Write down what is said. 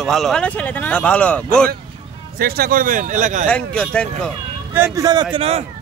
ভালো। ভালো ছেলে, তাই না? হ্যাঁ, ভালো, গুড। চেষ্টা করবেন এলাকায়। Thank you, thank you. MP সাহেব যাচ্ছে না?